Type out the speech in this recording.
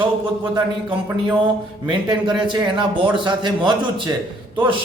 સૌ પોતપોતાની કંપનીઓ મેન્ટેન કરે છે, એના બોર્ડ સાથે મોજૂદ છે. તો.